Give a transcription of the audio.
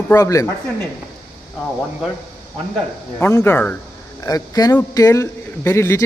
Problem. What's your name? One girl. One girl. Yeah. One girl. Can you tell very little?